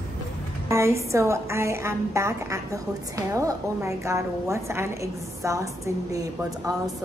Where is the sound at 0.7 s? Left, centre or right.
Centre.